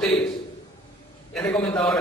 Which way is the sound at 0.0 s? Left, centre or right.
Centre.